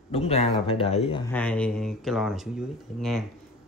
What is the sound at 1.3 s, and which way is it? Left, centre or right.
Speech, centre.